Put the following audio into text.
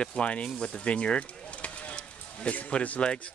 Ziplining with the Vinyard. He has to put his legs